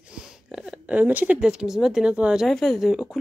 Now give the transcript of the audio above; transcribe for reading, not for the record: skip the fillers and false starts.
Mačči taddart kan, tzemreḍ ad d-tiniḍ lɛibad akk.